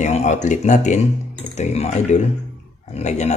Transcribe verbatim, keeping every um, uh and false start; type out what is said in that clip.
Yung outlet natin, ito yung mga idol. Lagyan natin.